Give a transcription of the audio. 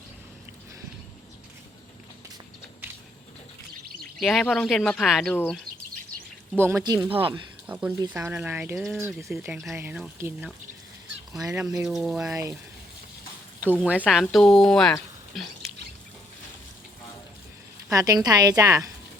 เดี๋ยวให้พ่อน้องเทนมาผ่าดู บ่วงมาจิ้มพร้อม ขอบคุณพี่สาวหลายๆ เด้อ ที่ซื้อแตงไทยให้น้องกินเนาะ ขอให้ร่ำให้รวย ถูกหวยสามตัว ผ่าแตงไทยจ้ะ